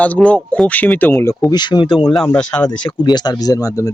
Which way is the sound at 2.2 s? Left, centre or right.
Centre.